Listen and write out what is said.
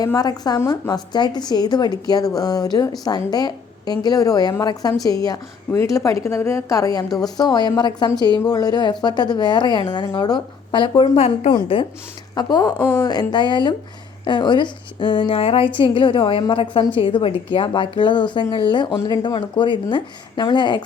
OMR exam മസ്റ്റായിട്ട് ചെയ്ത് പഠിക്കുക. അത് ഒരു സൺഡേ എങ്കിലും ഒരു OMR exam ചെയ്യുക. വീട്ടിൽ പഠിക്കുന്നവർക്കറിയാം, ദിവസവും OMR exam ചെയ്യുമ്പോൾ ഉള്ളൊരു എഫേർട്ട് അത് വേറെയാണ്. ഞാൻ നിങ്ങളോട് പലപ്പോഴും പറഞ്ഞിട്ടുമുണ്ട്. അപ്പോൾ എന്തായാലും ഒരു ഞായറാഴ്ചയെങ്കിലും ഒരു OMR exam ചെയ്ത് പഠിക്കുക. ബാക്കിയുള്ള ദിവസങ്ങളിൽ 1-2 മണിക്കൂർ ഇരുന്ന് നമ്മൾ.